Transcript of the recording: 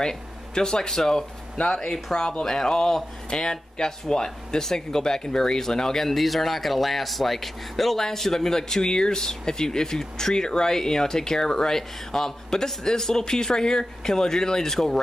Right? Just like so. Not a problem at all. And guess what? This thing can go back in very easily. Now again, these are not going to last, like, it'll last you like maybe like 2 years if you treat it right, you know, take care of it right. But this little piece right here can legitimately just go right.